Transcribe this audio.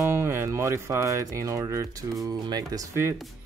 And modified in order to make this fit.